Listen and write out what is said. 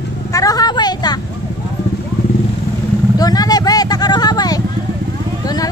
Karo hawa eta. Donale bae ta karo hawa. Donale.